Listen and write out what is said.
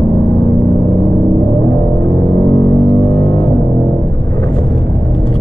(no speech)